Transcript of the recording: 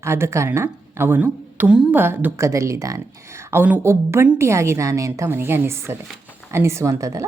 ಆದ ಕಾರಣ ಅವನು ತುಂಬ ದುಃಖದಲ್ಲಿದ್ದಾನೆ. ಅವನು ಒಬ್ಬಂಟಿಯಾಗಿದ್ದಾನೆ ಅಂತ ಅವನಿಗೆ ಅನಿಸ್ತದೆ, ಅನಿಸುವಂಥದ್ದಲ್ಲ.